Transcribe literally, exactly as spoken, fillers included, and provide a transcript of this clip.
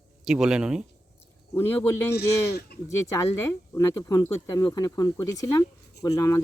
কি বললেন উনি? উনিও বললেন যে যে চাল দেয় ওনাকে ফোন করতে। আমি ওখানে ফোন করেছিলাম, বললো আমাদের।